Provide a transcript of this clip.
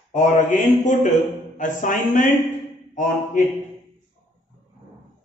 Or again put assignment on it.